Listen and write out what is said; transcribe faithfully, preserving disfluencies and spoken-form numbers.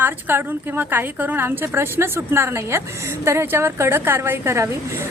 मार्च काढून किंवा काही करून आमचे प्रश्न सुटणार नाही आहेत, तर ह्याच्यावर कडक कारवाई करावी.